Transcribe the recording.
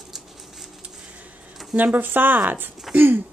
Number 5.